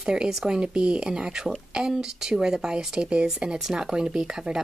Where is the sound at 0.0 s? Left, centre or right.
Centre.